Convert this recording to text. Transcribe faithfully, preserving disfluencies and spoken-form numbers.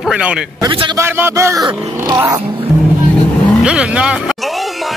Print on it. Let me take a bite of my burger. Oh. This is not. Oh my.